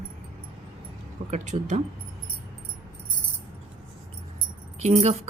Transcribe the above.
ఒకటి చూద్దాం. King of.